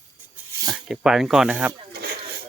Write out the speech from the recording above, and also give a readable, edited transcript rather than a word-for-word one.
อ่ะเก็บกวาดกันก่อนนะครับ